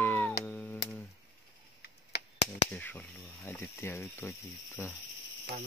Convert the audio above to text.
Nyob tsev suav hluas hais tiag tiag wb tuaj ces tuaj.